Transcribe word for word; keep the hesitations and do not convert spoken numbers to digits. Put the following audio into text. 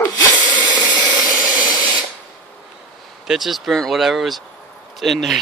That just burnt whatever was in there.